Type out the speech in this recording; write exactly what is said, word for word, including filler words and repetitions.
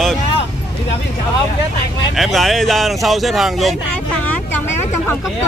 Em gái ra đằng sau xếp hàng dùng. Hai phần chồng em ở trong phòng cấp cứu.